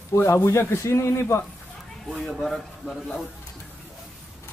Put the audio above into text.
Woi, abunya ke sini ini, Pak. Oh iya, barat, barat laut.